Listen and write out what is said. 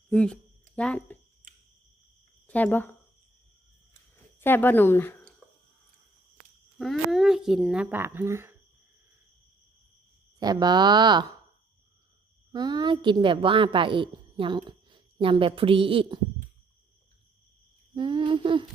อุ้ย ย่าน แซ่บบ่ แซ่บบ่นมนะ กินนะปากนะ แซ่บบ่ กินแบบบ่อ้าปากอีก ยำแบบพอดีอีก